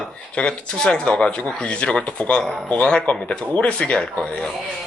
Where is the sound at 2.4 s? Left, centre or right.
Centre.